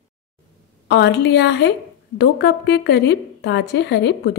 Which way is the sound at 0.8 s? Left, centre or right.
Left.